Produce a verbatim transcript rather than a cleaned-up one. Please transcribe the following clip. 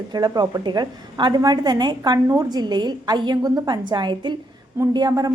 ുള്ള പ്രോപ്പർട്ടികൾ ആദ്യമായിട്ട് തന്നെ കണ്ണൂർ ജില്ലയിൽ അയ്യങ്കുന്ന് പഞ്ചായത്തിൽ മുണ്ടിയാമ്പറമ്പ്.